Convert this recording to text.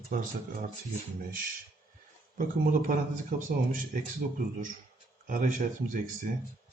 Toplarsak artı 25. Bakın burada parantezi kapsamamış. Eksi 9'dur. Ara işaretimiz eksi.